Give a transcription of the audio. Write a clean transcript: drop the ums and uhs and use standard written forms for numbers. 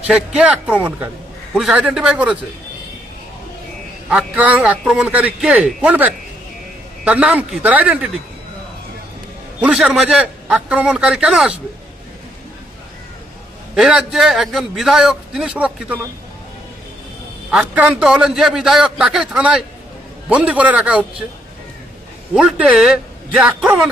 সে কে আক্রমণকারী? Police identify করেছে আক্রমণকারী কে, কোন ব্যক্তি, তার নাম কি, তার আইডেন্টিটি কি? পুলিশের মাঝে আক্রমণকারী কেন আসবে? এই রাজ্যে একজন বিধায়ক তিনি সুরক্ষিত নন। আক্রান্ত হলেন যে বিধায়ক, তাকে থানায় বন্দি করে রাখা হচ্ছে। উল্টে যে আক্রমণ।